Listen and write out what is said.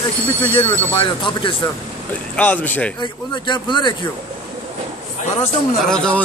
Ekim bitiyor yer verdi bayrağı tapu kestiler. Az bir şey. Onlar gel bunlar ekiyor. Parası da bunlar.